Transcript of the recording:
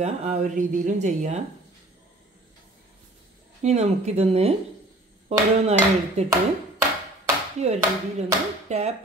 ആ ഒരു രീതിയിലും ചെയ്യാം. ഇനി നമുക്കിതൊന്ന് ഓരോന്നായി എടുത്തിട്ട് ഈ ഒരു രീതിയിലൊന്ന് ടാപ്പ്.